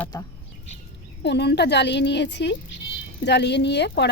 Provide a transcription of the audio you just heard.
উনুনটা জ্বালিয়ে নিয়েছি। জ্বালিয়ে নিয়ে।